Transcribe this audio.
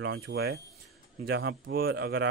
Launch हुआ है, जहां पर अगर।